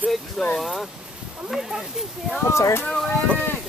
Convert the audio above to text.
Think so, huh? I'm sorry.